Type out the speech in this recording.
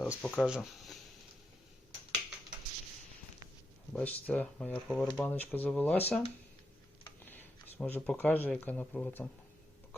Зараз покажу. Бачите, моя павербаночка завелася. Може, покаже, яка напруга там.